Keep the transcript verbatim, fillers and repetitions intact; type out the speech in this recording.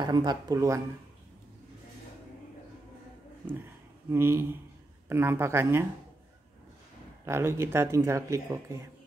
empat puluhan. Nah, ini penampakannya. Lalu kita tinggal klik OK.